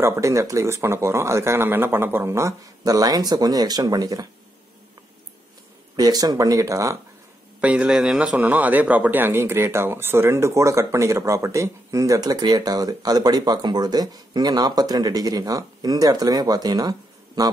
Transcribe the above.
Property இந்த இடத்துல use பண்ண போகிறோம். அதுக்காக நம்ம என்ன பண்ண போறோம்னா இந்த லைன்ஸை கொஞ்சம் எக்ஸ்டெண்ட் பண்ணிக்கிறேன். இப்படி எக்ஸ்டெண்ட் பண்ணிக்கிட்டா இப்போ இதில் என்ன சொன்னனோ அதே ப்ராப்பர்ட்டி அங்கேயும் கிரியேட் ஆகும். ஸோ ரெண்டு கூட கட் பண்ணிக்கிற ப்ராப்பர்ட்டி இந்த இடத்துல கிரியேட் ஆகுது. அதுபடி பார்க்கும்பொழுது இங்கே 42 டிகிரினா இந்த இடத்துலயுமே பார்த்தீங்கன்னா